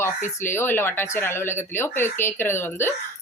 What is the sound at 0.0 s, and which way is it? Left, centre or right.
A woman's voice, left.